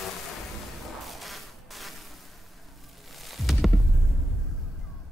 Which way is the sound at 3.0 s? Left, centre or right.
Centre.